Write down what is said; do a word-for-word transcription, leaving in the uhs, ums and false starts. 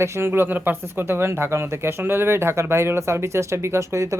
কালেকশনগুলো আপনারা পারচেস করতে পারেন। ঢাকার মধ্যে cash on delivery, ঢাকার বাইরে হলে সার্ভিস চার্জটা বিকাশ করে দিতে।